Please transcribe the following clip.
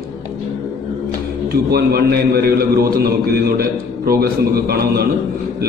2.19 വരെയുള്ള ഗ്രോത്ത് നമുക്ക് ഇതിലൂടെ പ്രോഗ്രസ് നമുക്ക് കാണാവുന്നതാണ്.